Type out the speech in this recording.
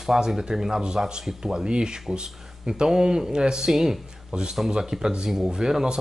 Fazem determinados atos ritualísticos. Então, sim, nós estamos aqui para desenvolver a nossa